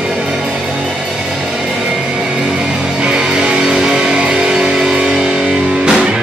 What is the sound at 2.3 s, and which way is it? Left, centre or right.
Music, right.